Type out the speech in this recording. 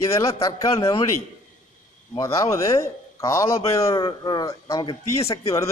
இதெல்லாம் தற்கால ரெமடி. அதாவது காலபைரவர் நமக்கு தீய சக்தி வருது.